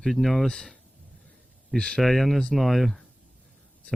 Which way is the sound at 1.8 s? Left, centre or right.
Left.